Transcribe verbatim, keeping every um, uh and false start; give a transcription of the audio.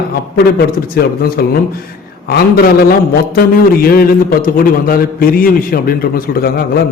அப்படியே படுத்துருச்சு அப்படின்னு தான் சொல்லணும். ஆந்திராலலாம் மொத்தமே ஒரு ஏழுலேருந்து பத்து கோடி வந்தாலே பெரிய விஷயம் அப்படின்ற மாதிரி சொல்லிருக்காங்க. அங்கெல்லாம்.